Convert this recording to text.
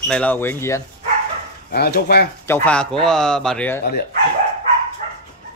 Này là huyện gì anh? À, Châu Pha. Châu Pha của Bà Rịa. Bà Rịa.